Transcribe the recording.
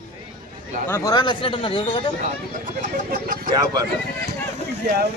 మన పురాణాలు వచ్చినట్టున్నారు చూడు కదా.